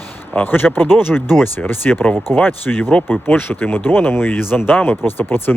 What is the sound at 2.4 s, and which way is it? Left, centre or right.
Speech, left.